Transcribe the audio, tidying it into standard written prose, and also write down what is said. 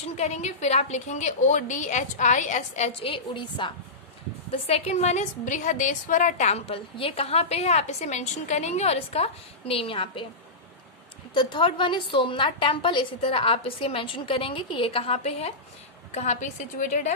करेंगे, फिर आप लिखेंगे ODHISHA Orissa. The second one is Brihadeshwara temple, ये कहाँ पे है आप इसे मेंशन करेंगे और इसका नेम यहाँ पे। The third one is Somnath temple, इसी तरह आप इसे मेंशन करेंगे कि ये कहाँ पे है, कहाँ पे सिचुएटेड है।